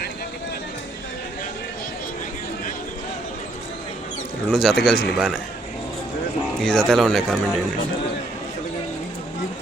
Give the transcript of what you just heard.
రెండు జత కలిసింది బాగానే. ఈ జత ఎలా ఉన్నాయి కామెంట్ చేయండి.